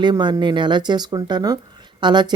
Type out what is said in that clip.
నేను ఎలా చేసుకుంటానో అలా.